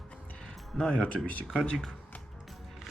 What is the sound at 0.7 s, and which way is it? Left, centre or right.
Speech, centre.